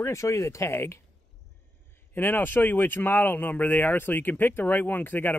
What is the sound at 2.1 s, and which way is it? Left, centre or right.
Speech, left.